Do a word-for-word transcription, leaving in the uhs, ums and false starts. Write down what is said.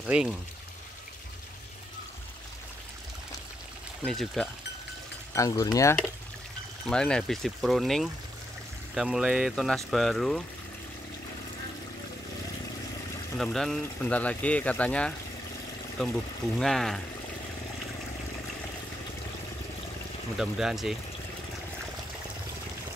Ring. Ini juga anggurnya kemarin habis di pruning, udah mulai tunas baru. Mudah-mudahan bentar lagi katanya tumbuh bunga. Mudah-mudahan sih.